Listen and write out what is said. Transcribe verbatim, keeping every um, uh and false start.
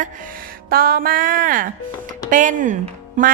ต่อมาเป็น